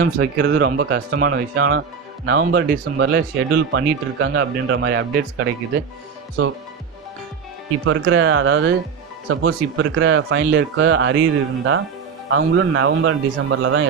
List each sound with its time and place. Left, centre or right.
0.0 s speech: right
7.8 s speech: right